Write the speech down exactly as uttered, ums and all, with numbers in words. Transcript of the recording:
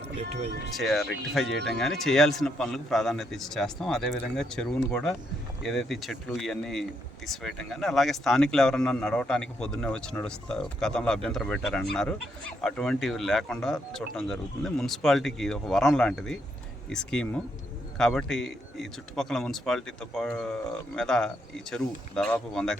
చే- రెక్టిఫై చేయటం కానీ, చేయాల్సిన పనులకు ప్రాధాన్యత ఇచ్చి చేస్తాం. అదేవిధంగా చెరువును కూడా ఏదైతే ఈ చెట్లు ఇవన్నీ తీసివేయటం కానీ, అలాగే స్థానికులు ఎవరన్నా నడవటానికి పొద్దున్నే వచ్చి నడుస్తా గతంలో అభ్యంతరం పెట్టారన్నారు, అటువంటివి లేకుండా చూడటం జరుగుతుంది. మున్సిపాలిటీకి ఇది ఒక వరం లాంటిది ఈ స్కీము. కాబట్టి ఈ చుట్టుపక్కల మున్సిపాలిటీతో పా- మీద ఈ చెరువు దాదాపు వంద.